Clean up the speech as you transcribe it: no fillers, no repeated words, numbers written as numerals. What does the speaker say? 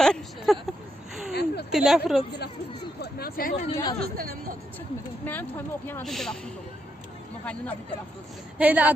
Dilafruz. Dilafruz bizim mənim toyumu oxuyan. Mənim toyumu oxuyan adı Dilafruz olur. Müğənninin adı Dilafruzdur. Elə.